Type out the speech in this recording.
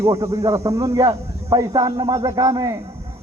गोष्ट तुम्ही जरा समजून घ्या. पैसा आणणं माझं काम आहे.